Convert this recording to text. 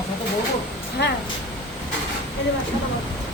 হ্যাঁ, এদের বাসা।